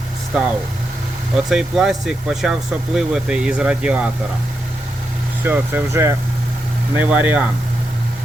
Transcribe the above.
Став. Оцей пластик почав сопливити із радіатора. Все, це вже не варіант.